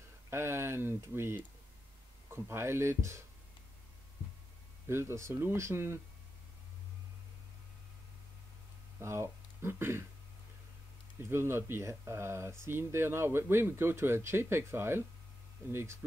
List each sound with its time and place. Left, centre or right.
0.3 s speech: right
4.8 s speech: right
9.0 s speech: right
11.1 s speech: right